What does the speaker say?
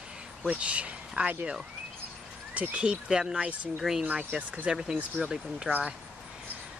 Which I do to keep them nice and green like this, because everything's really been dry.